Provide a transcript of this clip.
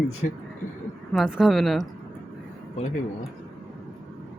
মাছ খাবে না। পরে খাইবো মাছ।